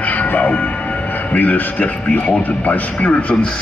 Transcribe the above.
Shrouded. May their steps be haunted by spirits.